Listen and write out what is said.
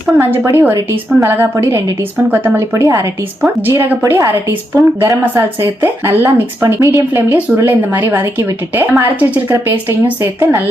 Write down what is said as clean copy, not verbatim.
spoon மஞ்சள் பொடி, 1 teaspoon மிளகாய் பொடி, 2 டீஸ்பூன் கொத்தமல்லி பொடி, அரை டீஸ்பூன் ஜீரக பொடி, அரை டீஸ்பூன் கரம் மசாலா சேர்த்து நல்லா மிக்ஸ் பண்ணி மீடியம் ஃப்ளேம்லயே சுருளை இந்த மாதிரி வதக்கி விட்டுட்டு நம்ம அரைச்சி வச்சிருக்கிற பேஸ்டையும் சேர்த்து நல்லா